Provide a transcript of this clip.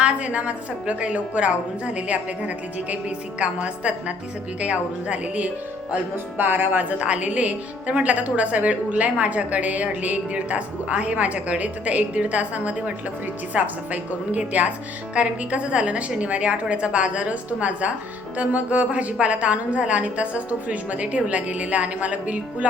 आज आहे ना माझं सगळं काही लवकर आवरून झालेलं आहे. आपल्या घरातली जी काही बेसिक कामं असतात ना, ती सगळी काही आवरून झालेली आहे. ऑलमोस्ट 12 वाजत आलेले आहे. तर म्हटलं आता थोडासा वेळ उरला आहे माझ्याकडे, हडली 1-1.5 तास आहे माझ्याकडे. तर त्या 1-1.5 तासामध्ये म्हटलं फ्रीजची साफसफाई करून घेते आज. कारण की कसं झालं ना, शनिवारी आठवड्याचा बाजार असतो माझा, तर मग भाजीपाला तर आणून झाला आणि तसाच तो फ्रीजमध्ये ठेवला गेलेला आणि मला बिलकुल.